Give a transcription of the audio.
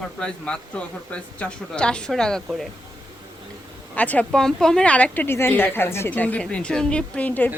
Price মাত্র offer price 400 টাকা। 400 টাকা করে। আচ্ছা, পমপমের আরেকটা ডিজাইন দেখাচ্ছি, দেখেন চুনরি প্রিন্টের।